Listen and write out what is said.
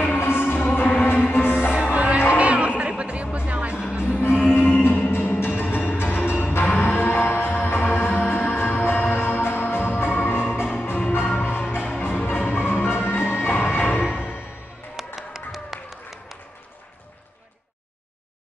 Ini yang nggak usah ribet-ribet, yang lain.